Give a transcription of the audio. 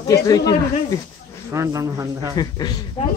त्यसरी किन? फ्रन्ट लाउनु भन्दा।